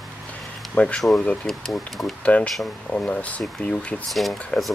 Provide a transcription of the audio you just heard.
Make sure that you put good tension on a CPU heatsink as